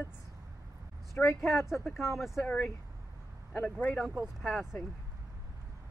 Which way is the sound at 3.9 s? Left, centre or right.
Centre.